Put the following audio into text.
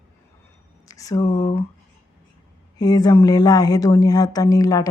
So हे जमलेलं आहे दोन्ही हातांनी लाट.